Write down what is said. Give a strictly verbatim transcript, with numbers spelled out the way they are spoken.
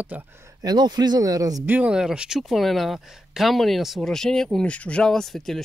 Едно влизане, разбиване, разчукване на камъни, на съоръжение унищожава светилището.